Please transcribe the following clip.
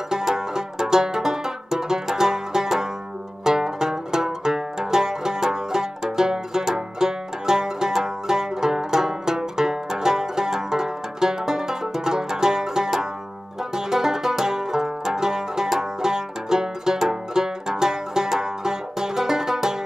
(no speech)